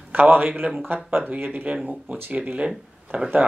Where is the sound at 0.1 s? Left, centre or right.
Right.